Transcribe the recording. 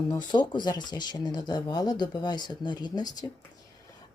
Соку зараз я ще не додавала, добиваюся однорідності.